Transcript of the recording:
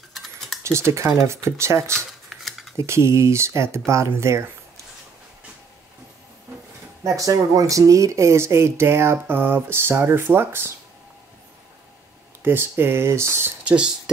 just to kind of protect the keys at the bottom there. Next thing we're going to need is a dab of Solderflux. This is just